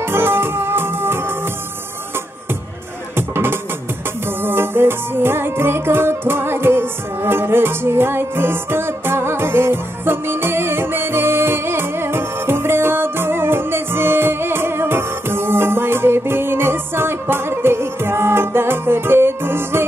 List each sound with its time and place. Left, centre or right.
0.0 s music: right
3.2 s music: right